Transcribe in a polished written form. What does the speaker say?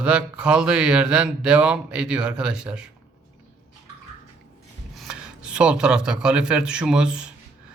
Da kaldığı yerden devam ediyor arkadaşlar. Sol tarafta kalorifer tuşumuz.